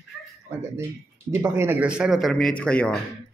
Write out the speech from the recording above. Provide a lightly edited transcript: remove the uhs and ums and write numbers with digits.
Maganda. Hindi ba kayo nag-resign o terminate kayo?